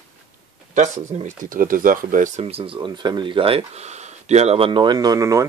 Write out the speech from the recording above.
Das ist nämlich die dritte Sache bei Simpsons und Family Guy. Die hat aber 9,99.